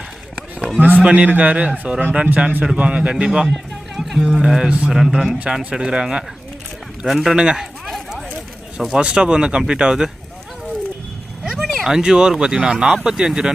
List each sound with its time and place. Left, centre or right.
0.8 s a man's voice: right; by 3.5 s centre
3.9 s music: centre
4.4 s speech: centre
7.1 s speech: centre
7.3 s speech: centre
7.6 s a sound: centre
9.0 s speech: centre
11.5 s a sound: centre
11.9 s speech: centre